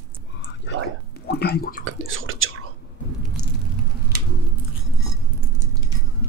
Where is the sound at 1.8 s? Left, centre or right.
Right.